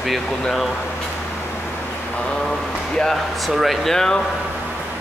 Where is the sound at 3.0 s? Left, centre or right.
Centre.